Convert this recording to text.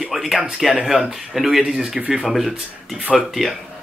Die Eule ganz gerne hören, wenn du ihr dieses Gefühl vermittelst, die folgt dir.